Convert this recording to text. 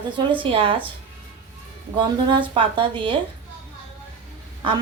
চলেছি আজ গন্ধরাজ পাতা দিয়ে।